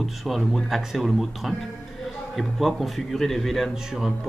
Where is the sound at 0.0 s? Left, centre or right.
Centre.